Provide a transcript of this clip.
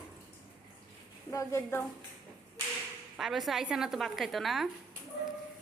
দাও, গেট দাও। পারবে আইসা না তো ভাত খাইতো না।